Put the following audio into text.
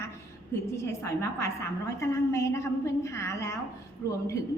พื้นที่ใช้สอยมากกว่า 300 ตารางเมตรนะคะเพื่อนๆค่ะแล้วรวมถึง